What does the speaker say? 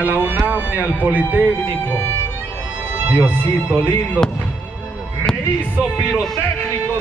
A la UNAM ni al Politécnico. Diosito lindo, me hizo pirotécnico.